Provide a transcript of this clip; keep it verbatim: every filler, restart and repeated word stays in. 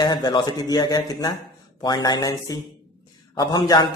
है, वेलोसिटी दिया गया है कितना, point nine nine सी। अब हम जानते